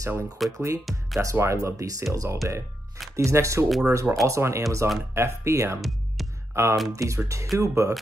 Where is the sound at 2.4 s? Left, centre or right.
Right.